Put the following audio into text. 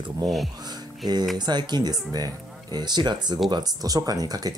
ども、最近ですね、4月5月と初夏にかけて。